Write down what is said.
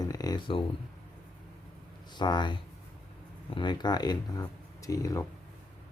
A 0 sin โอเมก้า n นะครับ t ลบ